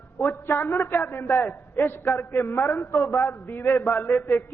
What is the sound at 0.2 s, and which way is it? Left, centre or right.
A man's voice, left.